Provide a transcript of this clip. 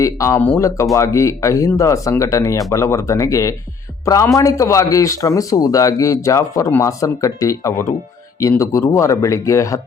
ಆ ಮೂಲಕವಾಗಿ ಅಹಿಂದ ಸಂಘಟನೆಯ ಬಲವರ್ಧನೆಗೆ ಪ್ರಾಮಾಣಿಕವಾಗಿ ಶ್ರಮಿಸುವುದಾಗಿ ಜಾಫರ್ ಮಾಸನಕಟ್ಟಿ ಅವರು ಇಂದು ಗುರುವಾರ ಬೆಳಿಗ್ಗೆ 10.